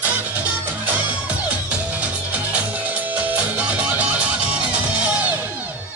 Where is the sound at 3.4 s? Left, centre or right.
Centre.